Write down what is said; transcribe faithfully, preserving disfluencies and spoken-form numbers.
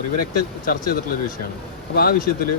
ഇവരൊക്കെ ചർച്ച ചെയ്തിട്ടുള്ളൊരു വിഷയമാണ്. അപ്പോൾ ആ വിഷയത്തിൽ.